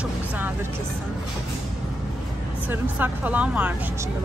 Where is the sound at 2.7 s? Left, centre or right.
Centre.